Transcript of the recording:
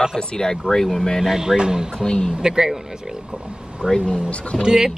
I could see that gray one, man. That gray one clean. The gray one was really cool. Gray one was clean. Do they have